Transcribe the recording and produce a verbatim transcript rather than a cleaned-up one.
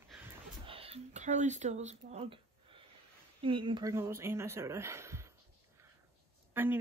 Carly Still's vlog. I'm eating Pringles and a soda. I need